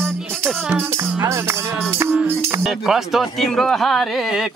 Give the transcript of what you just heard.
कस्तो तिम्रो हारे।